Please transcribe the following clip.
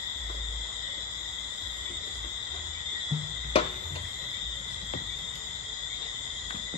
(no speech)